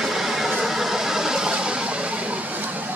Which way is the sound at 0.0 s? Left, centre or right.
Centre.